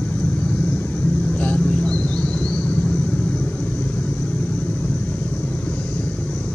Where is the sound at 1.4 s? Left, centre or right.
Left.